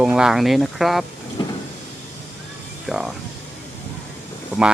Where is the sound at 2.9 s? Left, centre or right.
Centre.